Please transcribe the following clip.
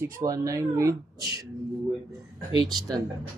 619 with H stand.